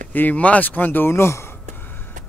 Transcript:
Y más cuando uno